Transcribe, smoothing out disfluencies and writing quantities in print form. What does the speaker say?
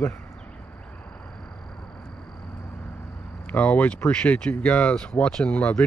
I always appreciate you guys watching my videos.